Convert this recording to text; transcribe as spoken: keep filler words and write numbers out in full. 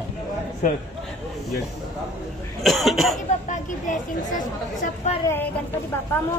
Sir, yes. Ganpati Bappa की blessing सब पर रहे. गणपति बाप्पा.